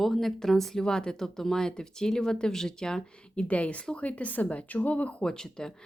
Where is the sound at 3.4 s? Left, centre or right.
Left.